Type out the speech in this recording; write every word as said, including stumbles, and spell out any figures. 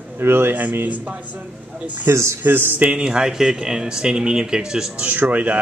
Really, I mean, his his standing high kick and standing medium kicks just destroyed.